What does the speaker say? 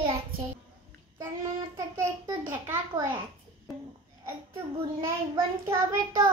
আছে। চাঁদ মামার সাথে একটু দেখা করে আছে, একটু গুড নাইট বলতে হবে তো।